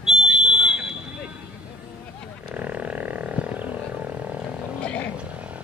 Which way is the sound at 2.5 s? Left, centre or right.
Right.